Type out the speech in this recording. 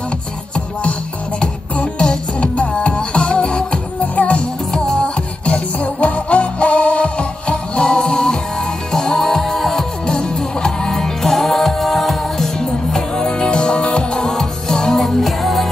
찾아와 날 갖고 놀지 마. 다 끝났다면서 대체 왜? 넌 아파, 난 또 아파. 넌 변한 게 없어. 난 변한.